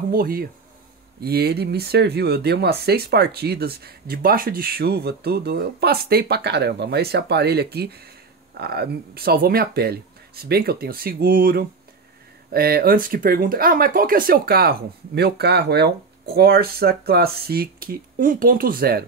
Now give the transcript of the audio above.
Morria. E ele me serviu. Eu dei umas 6 partidas, debaixo de chuva, tudo. Eu pastei pra caramba, mas esse aparelho aqui salvou minha pele. Se bem que eu tenho seguro. Antes que perguntem, ah, mas qual que é seu carro? Meu carro é um Corsa Classic 1.0.